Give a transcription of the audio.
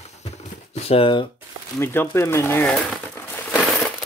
So let me dump them in there.